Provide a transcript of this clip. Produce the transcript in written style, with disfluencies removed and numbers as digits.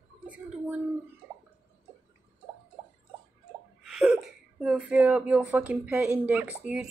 Is the one. Go fill up your fucking pet index, dude.